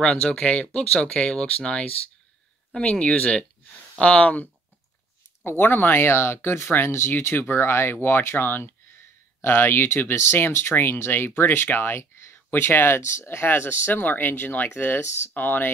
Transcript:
Runs okay. It looks okay. It looks nice. I mean, use it. One of my good friends, YouTuber I watch on YouTube, is Sam's Trainz, a British guy, which has a similar engine like this on a